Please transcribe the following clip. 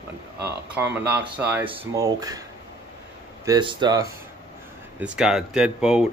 Carbon monoxide, smoke, this stuff. It's got a deadbolt.